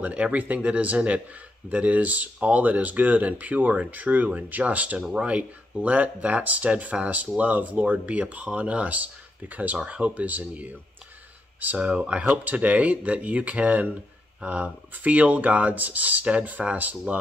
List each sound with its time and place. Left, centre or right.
0.0 s speech: right
11.8 s speech: right